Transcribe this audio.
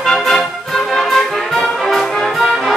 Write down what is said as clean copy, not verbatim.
(no speech)